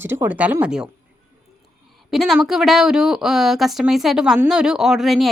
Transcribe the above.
കൊടുത്താലും മതിയാവും. പിന്നെ നമുക്കിവിടെ ഒരു കസ്റ്റമൈസായിട്ട് വന്ന ഒരു ഓർഡർ തന്നെ.